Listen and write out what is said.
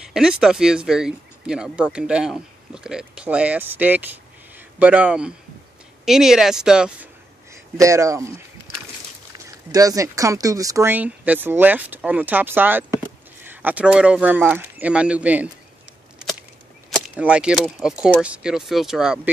And this stuff is very, you know, broken down. Look at that plastic. But any of that stuff that doesn't come through the screen, that's left on the top side, I throw it over in my new bin. And like it'll, of course, it'll filter out.